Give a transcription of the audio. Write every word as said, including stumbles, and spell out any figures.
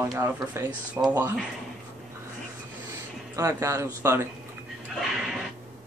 Out of her face for a while. Oh god, it was funny.